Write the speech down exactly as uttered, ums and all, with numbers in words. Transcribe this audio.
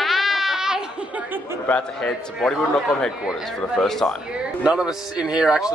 We're about to head to bodybuilding dot com headquarters for the first time. None of us in here actually.